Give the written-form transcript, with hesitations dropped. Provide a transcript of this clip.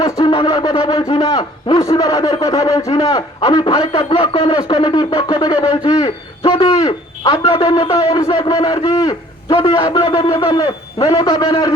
পশ্চিমবাংলার কথা বলছি না, মুর্শিদাবাদের কথা বলছি না, আমি ফারাক্কা ব্লক কংগ্রেস কমিটির পক্ষ থেকে বলছি, যদি আপনাদের নেতা অভিষেক ব্যানার্জি, যদি আপনাদের নেতা মমতা ব্যানার্জি।